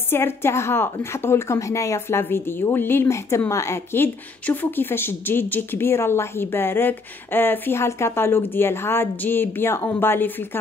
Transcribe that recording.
السعر تاعها نحطه لكم هنايا في la vidéo اللي المهتمة أكيد. شوفوا كيفاش تجي كبيرة الله يبارك، فيها الكاتالوج ديالها، تجي bien emballée في.